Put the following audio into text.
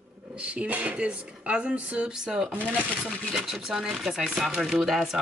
She made this awesome soup, so I'm gonna put some pita chips on it because I saw her do that, so.